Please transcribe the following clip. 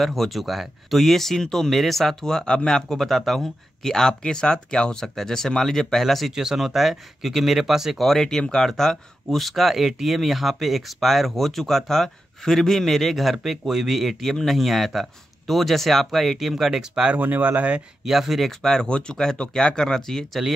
हो चुका है। तो ये सीन तो मेरे साथ हुआ। अब मैं आपको बताता हूँ कि आपके साथ क्या हो सकता है। जैसे मान लीजिए पहला सिचुएशन होता है, क्योंकि मेरे पास एक और एटीएम कार्ड था, उसका एटीएम यहाँ पे एक्सपायर हो चुका था, फिर भी मेरे घर पे कोई भी एटीएम नहीं आया था। तो जैसे आपका ATM card expire होने वाला है या फिर एक्सपायर हो चुका है तो क्या करना चाहिए, चलिए।